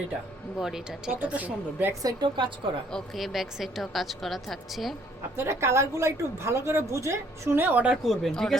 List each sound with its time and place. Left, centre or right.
0.6 s speech: centre
1.2 s a woman's voice: centre
1.9 s a woman's voice: right
2.2 s a woman's voice: right
3.2 s a woman's voice: centre
5.4 s a woman's voice: right
8.0 s a woman's voice: centre